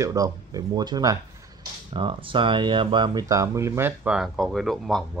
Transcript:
Triệu đồng để mua chiếc này. Đó, size 38 mm và có cái độ mỏng.